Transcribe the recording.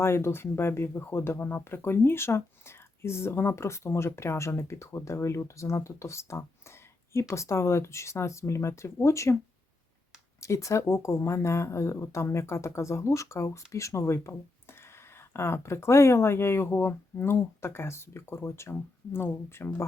Dolphin Baby виходить вона прикольніша, вона просто, може, пряжа не підходить велюту, занадто товста. І поставила тут 16 мм очі. І це око в мене, там м'яка така заглушка, успішно випало. Приклеїла я його, ну, таке собі, коротше. Ну, в общем,